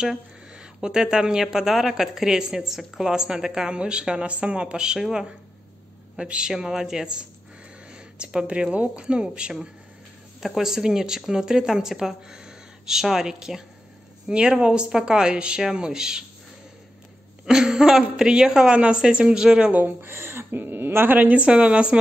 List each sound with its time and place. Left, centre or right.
0.0 s a woman's voice: centre
10.4 s speech: centre
17.5 s speech: centre
19.7 s speech: right; by 21.9 s centre